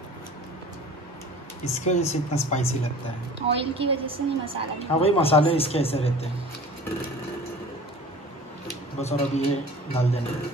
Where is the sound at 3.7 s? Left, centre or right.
Centre.